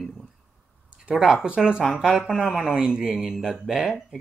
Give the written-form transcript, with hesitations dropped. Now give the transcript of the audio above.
ඕනේ. එතකොට අකුසල සංකල්පනා මනෝ ඉන්ද්‍රියෙන් එන්නත් බෑ.